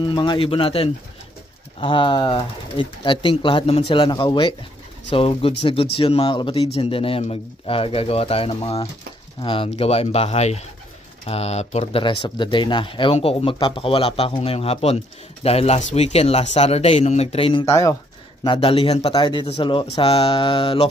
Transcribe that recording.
Mga ibon natin. I think lahat naman sila nakauwi. So goods na goods yun, mga kalapatids. And then ayan, gagawa tayo ng mga gawain bahay for the rest of the day na. Ewan ko kung magpapakawala pa ako ngayong hapon. Dahil last weekend, last Saturday, nung nag-training tayo, nadalihan pa tayo dito sa loft.